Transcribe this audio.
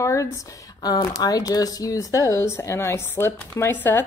Cards. I just use those and I slip my set.